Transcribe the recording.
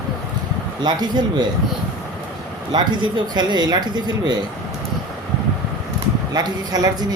লাঠি খেলবে? লাঠি দিয়ে কেউ খেলে? এই লাঠি দিয়ে খেলবে? লাঠি কি খেলার জিনিস?